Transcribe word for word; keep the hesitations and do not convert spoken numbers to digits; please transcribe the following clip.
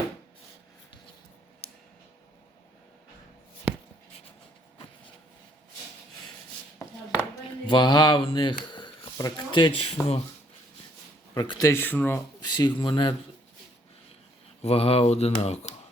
Вага в них практично, практично всіх монет вага одинакова.